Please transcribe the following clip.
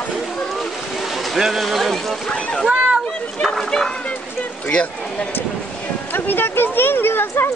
Viens, viens, viens, viens. Waouh. Regarde. Oh putain, Christine, du.